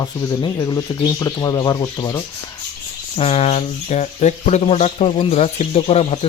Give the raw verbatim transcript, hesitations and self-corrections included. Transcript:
অসুবিধা নেই। এগুলো হচ্ছে গ্রিন ফুডে তোমরা ব্যবহার করতে পারো। এগ ফুডে তোমরা রাখতে পারো বন্ধুরা, সিদ্ধ করা ভাতের।